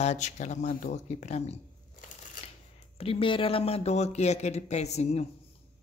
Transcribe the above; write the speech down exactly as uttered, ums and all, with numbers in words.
Que ela mandou aqui pra mim. Primeiro ela mandou aqui aquele pezinho.